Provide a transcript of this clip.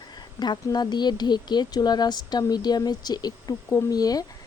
ঢাকনা দিয়ে ঢেকে চুলার আঁচটা মিডিয়ামের চেয়ে একটু কমিয়ে।